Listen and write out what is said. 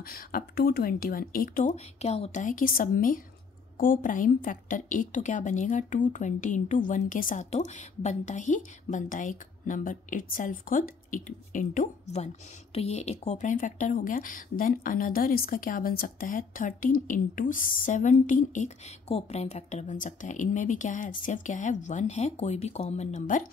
अब 221, एक तो क्या होता है कि सब में को प्राइम फैक्टर एक तो क्या बनेगा 220 इंटू 1 के साथ तो बनता ही बनता है, एक नंबर इटसेल्फ खुद इंटू 1, तो ये एक को प्राइम फैक्टर हो गया। Then another इसका क्या बन सकता है 13 इंटू 17 एक को प्राइम फैक्टर बन सकता है। इनमें भी क्या है, HCF क्या है 1 है, कोई भी कॉमन नंबर।